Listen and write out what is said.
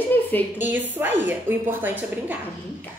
Efeito. Isso aí. O importante é brincar. Brincar.